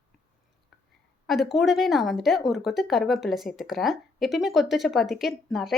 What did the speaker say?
அது கூடவே நான் வந்துட்டு ஒரு கொத்து கருவேப்பிலை சேர்த்துக்கிறேன். எப்பயுமே கொத்து சப்பாத்திக்கு நிறைய.